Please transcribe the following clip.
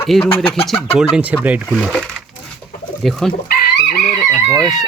এই রুমে রেখেছি গোল্ডেন সেব্রাইটগুলো। দেখুন, এগুলোর বয়স